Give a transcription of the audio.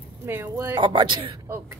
Man, what? Okay.